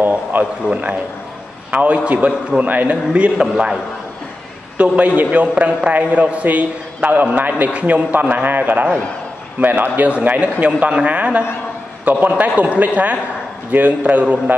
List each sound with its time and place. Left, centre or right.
0.3 s a man's voice: right
3.1 s a man's voice: centre
4.7 s a man's voice: right